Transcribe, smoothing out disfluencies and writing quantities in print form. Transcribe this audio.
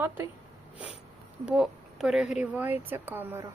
Бо перегрівається камера.